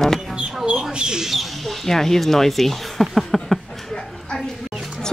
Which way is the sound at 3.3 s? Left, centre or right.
Centre.